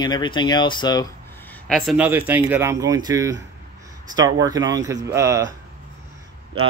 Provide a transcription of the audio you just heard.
And everything else. So that's another thing that I'm going to start working on, because